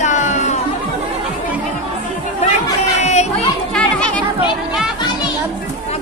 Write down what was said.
Birthday!